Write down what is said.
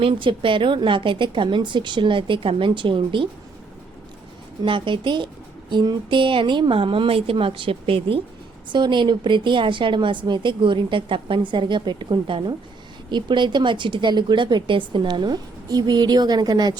ఏం చెప్పారో నాకైతే కమెంట్ సెక్షన్లో అయితే కమెంట్ చేయండి. నాకైతే ఇంతే అని మా అమ్మమ్మ అయితే మాకు చెప్పేది. సో నేను ప్రతి ఆషాఢ మాసం అయితే గోరింటాకు తప్పనిసరిగా పెట్టుకుంటాను. ఇప్పుడైతే మా చిట్టి తల్లి కూడా పెట్టేస్తున్నాను. ఈ వీడియో కనుక.